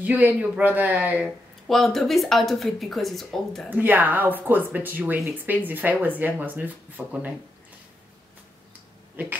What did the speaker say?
You and your brother. Well, Dobby's out of it because he's older. Yeah, of course, but you were inexpensive. If I was young, I was not gonna. At